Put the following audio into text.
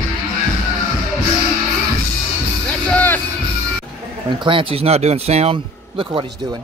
That's us! When Clancy's not doing sound, look what he's doing.